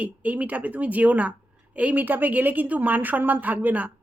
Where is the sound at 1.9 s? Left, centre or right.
Right.